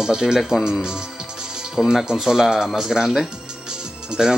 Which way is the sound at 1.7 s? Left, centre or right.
Centre.